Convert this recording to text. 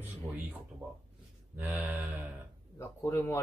すごいいい言葉。ねえ。これも。